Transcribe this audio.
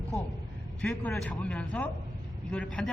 뒤에 거를 잡으면서 이거를 반대.